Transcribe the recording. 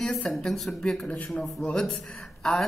A sentence would be a collection of words and